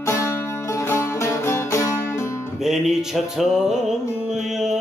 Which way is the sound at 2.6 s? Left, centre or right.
Centre.